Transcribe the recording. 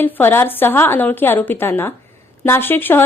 फरार सहा अनोळखी आरोपितांना नाशिक शहर.